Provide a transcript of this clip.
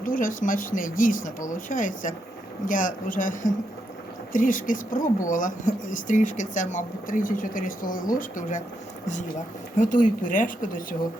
Дуже смачний, дійсно виходить. Я вже трішки спробувала, трішки це, мабуть, 3 чи 4 столові ложки вже з'їла. Готую пюрешку до цього.